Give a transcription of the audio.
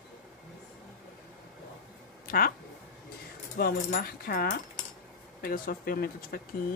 Tá? Vamos marcar. Pega a sua ferramenta de faquinha.